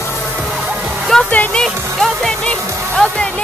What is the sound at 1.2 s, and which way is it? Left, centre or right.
Music, left.